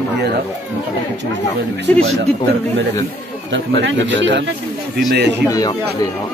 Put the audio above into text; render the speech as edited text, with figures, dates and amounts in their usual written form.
ديالها المنطقة اللي كنتواجدوا فيها محسوبة على الدرك الملكي، الدرك الملكي اللي قام بما يجب. عليها.